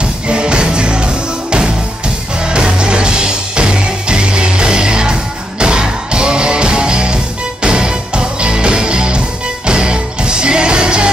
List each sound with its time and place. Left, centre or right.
0.0 s music: right